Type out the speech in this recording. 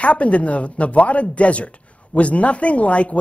Happened in the Nevada desert was nothing like what